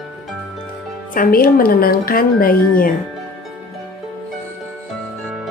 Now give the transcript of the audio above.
Sambil menenangkan bayinya.